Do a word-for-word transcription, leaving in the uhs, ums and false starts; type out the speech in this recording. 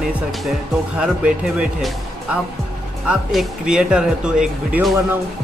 नहीं सकते हैं, तो घर बैठे बैठे आप आप एक क्रिएटर है तो एक वीडियो बनाओ।